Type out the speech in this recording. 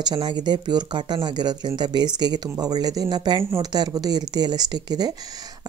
ಚೆನ್ನಾಗಿದೆ. Pure cotton ಆಗಿರೋದ್ರಿಂದ ಬೇಸಿಗೆಗೆ ತುಂಬ ಒಳ್ಳೆಯದು. ಇನ್ನು ಪ್ಯಾಂಟ್ ನೋಡ್ತಾ ಇರ್ಬೋದು, ಈ ರೀತಿ ಎಲಾಸ್ಟಿಕ್ ಇದೆ.